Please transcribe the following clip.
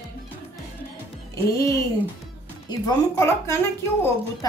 E vamos colocando aqui o ovo, tá?